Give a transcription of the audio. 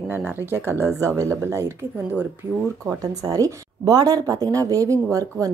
நிறைய கலர்ஸ் அவைலபிளாக இருக்குது. இது வந்து ஒரு pure cotton saree. Border பார்த்தீங்கன்னா வேவிங் ஒர்க் வந்து.